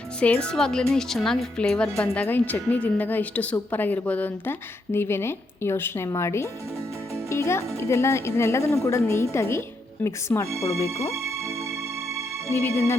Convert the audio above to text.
ಸೇರಿಸುವಾಗಲೇ ಇಷ್ಟು ಚೆನ್ನಾಗಿ ಫ್ಲೇವರ್ ಬಂದಾಗ ಇನ್ನು ಚಟ್ನಿ ತಿಂದಾಗ ಎಷ್ಟು ಸೂಪರಾಗಿರ್ಬೋದು ಅಂತ ನೀವೇ ಯೋಚನೆ ಮಾಡಿ. ಈಗ ಇದನ್ನೆಲ್ಲದನ್ನು ಕೂಡ ನೀಟಾಗಿ ಮಿಕ್ಸ್ ಮಾಡ್ಕೊಳ್ಬೇಕು. ನೀವು ಇದನ್ನು.